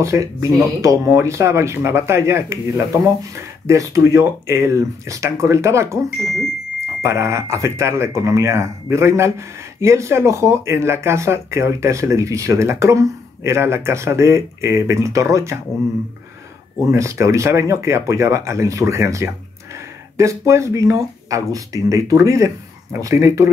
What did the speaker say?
XII vino, tomó Orizaba, hizo una batalla, aquí la tomó, destruyó el estanco del tabaco para afectar la economía virreinal, y él se alojó en la casa que ahorita es el edificio de la CROM, era la casa de Benito Rocha, un orizabeño que apoyaba a la insurgencia. Después vino Agustín de Iturbide. Agustín de Iturbide.